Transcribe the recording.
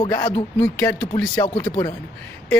Advogado no inquérito policial contemporâneo.